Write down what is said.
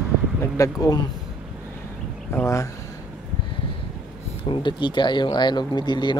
Nagdag-om. Awa. Nindot gyud kaayo ang Isle of Medellin.